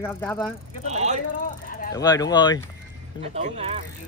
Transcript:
Đúng rồi, đúng rồi.